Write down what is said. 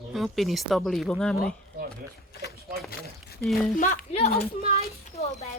โอ้ปีนี้สตรอเบอรี่บ่งามเลย Right, it's smoky, isn't it? Yeah. Look off my strawberry.